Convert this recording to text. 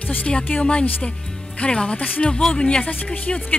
そして夜景を前にして、彼は私の防具に優しく火をつけ。